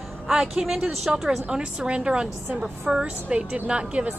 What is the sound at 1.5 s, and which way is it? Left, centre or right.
A woman's voice, centre.